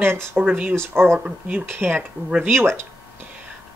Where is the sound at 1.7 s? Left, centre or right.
Right.